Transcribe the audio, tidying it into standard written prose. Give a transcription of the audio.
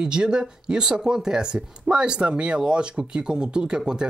Medida, isso acontece. Mas também é lógico que, como tudo que acontece